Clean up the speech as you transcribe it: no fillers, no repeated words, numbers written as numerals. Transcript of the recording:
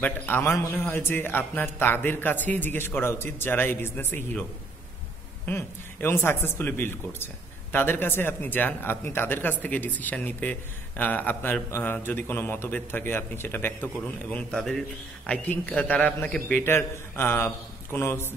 But আমার মনে হয় যে আপনার তাদের কাছেই জিজ্ঞেস করা উচিত যারা এই বিজনেসে হিরো এবং সাকসেসফুলি বিল্ড করছে। তাদের কাছে আপনি যান, আপনি তাদের কাছ থেকে ডিসিশন নিতে আপনার যদি কোনো মতভেদ থাকে আপনি সেটা ব্যক্ত করুন এবং তাদের I think তারা আপনাকে বেটার কোনো।